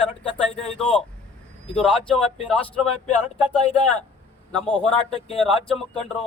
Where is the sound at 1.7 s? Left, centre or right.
Centre.